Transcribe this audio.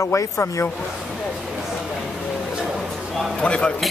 Away from you. 25.